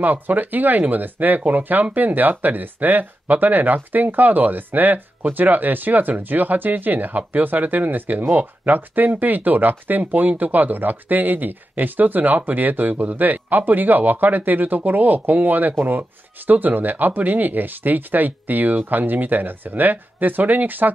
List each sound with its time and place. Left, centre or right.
0.0 s speech: right